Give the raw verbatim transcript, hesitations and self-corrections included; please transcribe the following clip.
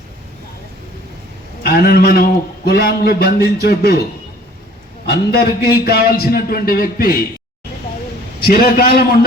ఆయనను మనం కులంలో బంధించొద్దు. అందరికీ కావాల్సినటువంటి వ్యక్తి, చిరకాలం ఉండ.